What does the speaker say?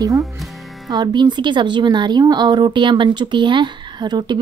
हूँ और बीन्स की सब्ज़ी बना रही हूँ और रोटियाँ बन चुकी हैं, रोटी भी।